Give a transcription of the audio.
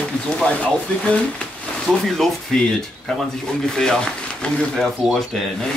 Die so weit aufwickeln, so viel Luft fehlt, kann man sich ungefähr vorstellen. Ne?